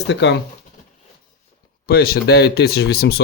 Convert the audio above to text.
Пише 9800.